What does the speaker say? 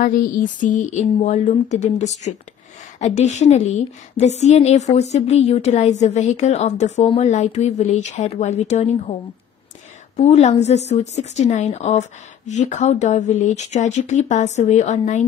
RAEC in Muallum, Tidim district. Additionally, the CNA forcibly utilized the vehicle of the former Laitui village head while returning home. Pu Langza Sut, 69, of Rikhaudar village, tragically passed away on 9